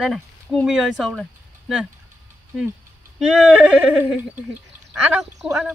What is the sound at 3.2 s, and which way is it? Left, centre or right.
Speech, centre.